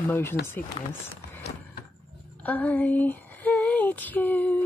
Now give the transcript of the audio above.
Motion sickness. I hate you.